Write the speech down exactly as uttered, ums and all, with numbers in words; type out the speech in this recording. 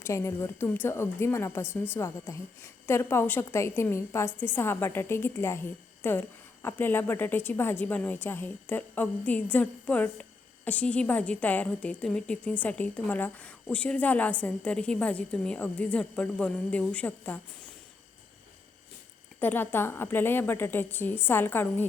चॅनलवर तुमचं अगदी मनापासून स्वागत आहे. तर पाहू शकता इथे मी पाच ते सहा बटाटे घेतले आहेत. तर आपल्याला बटाट्याची भाजी बनवायची आहे. तर अगदी झटपट अशी ही भाजी तयार होते. तुम्ही टिफिनसाठी तुम्हाला उशीर झाला असेल तर ही भाजी तुम्ही अगदी झटपट बनवून देऊ शकता. तर आता आपल्याला या बटाट्याची साल काढून घ्यायची.